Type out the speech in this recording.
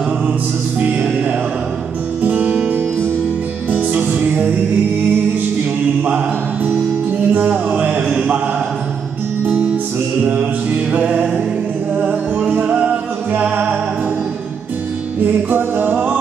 Não se fia nela. Sofia diz que o mar não é mar se não estiver ainda por navegar. Enquanto a